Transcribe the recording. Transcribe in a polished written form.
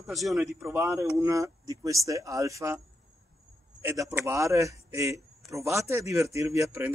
L'occasione di provare una di queste Alfa è da provare e provate a divertirvi a prendere.